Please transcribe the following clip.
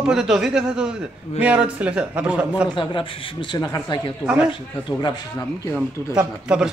Όποτε το δείτε θα το δείτε. Μία ερώτηση τελευταία. Μόνο θα γράψεις σε ένα χαρτάκι, θα το γράψεις να πούμε και να μου το δώσεις. Θα.